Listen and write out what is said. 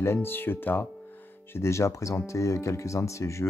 Hélène Ciotta. J'ai déjà présenté quelques-uns de ses jeux.